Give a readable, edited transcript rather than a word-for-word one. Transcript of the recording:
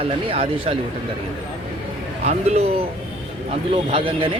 ఆదేశాలు ఇవ్వటం జరిగింది. అందులో భాగంగానే.